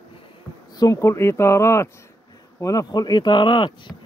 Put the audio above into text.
سمك الإطارات ونفخ الإطارات.